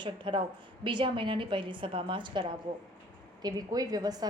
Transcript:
ઠરાવ બીજા મહિનાની પહેલી સભામાં જ કરાવવો તેવી કોઈ વ્યવસ્થા.